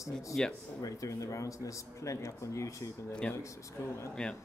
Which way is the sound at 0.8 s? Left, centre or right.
Left.